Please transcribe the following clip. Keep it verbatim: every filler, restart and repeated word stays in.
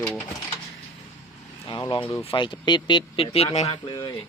ดู เอาลองดูไฟจะปิดปิดปิดปิดไหม มากเลย